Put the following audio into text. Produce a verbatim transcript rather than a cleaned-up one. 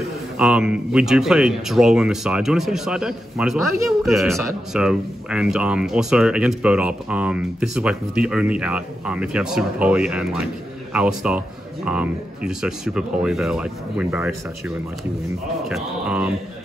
Um, we do play Droll in the side. Do you want to see your side deck? Might as well. Uh, yeah, we'll go through yeah, yeah. side. So, and um, also against Bird Up, um, this is like the only out. Um, if you have Super Poly and like Alistair, um, you just go Super Poly there, like win Barrier Statue and like you win. Okay. Um,